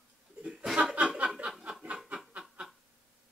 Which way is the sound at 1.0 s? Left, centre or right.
Right.